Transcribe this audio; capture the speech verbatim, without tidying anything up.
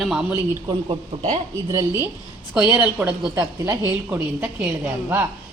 ಮಾಮೂಲಿ ಹಿಂಗೆ ಇಟ್ಕೊಂಡು ಕೊಟ್ಬಿಟ್ಟೆ. ಇದರಲ್ಲಿ ಸ್ಕ್ವಯರಲ್ಲಿ ಕೊಡೋದು ಗೊತ್ತಾಗ್ತಿಲ್ಲ, ಹೇಳ್ಕೊಡಿ ಅಂತ ಕೇಳಿದೆ ಅಲ್ವಾ?